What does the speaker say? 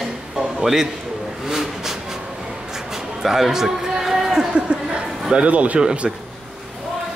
وليد تعال امسك. لا جد والله، شوف امسك.